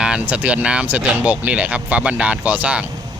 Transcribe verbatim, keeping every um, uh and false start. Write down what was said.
านสะเทือนน้ำสะเทือนบกนี่แหละครับฟ้าบันดาลก่อสร้าง